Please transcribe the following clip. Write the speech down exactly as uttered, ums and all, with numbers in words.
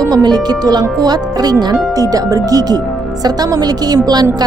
Memiliki tulang kuat, ringan, tidak bergigi, serta memiliki implan.